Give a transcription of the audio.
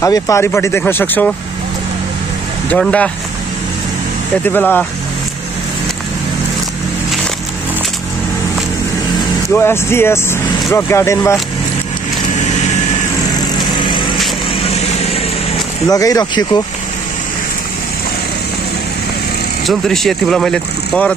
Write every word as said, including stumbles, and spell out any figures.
हामी पारिपट्टि देख्न सक्छौँ झन्डा यति बेला यो एसडीएस रक गार्डनमा लगाइराखिएको जुन दृश्य यति बेला मैले पर।